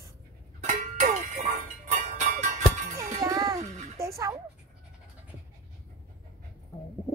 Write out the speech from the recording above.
Tê sống.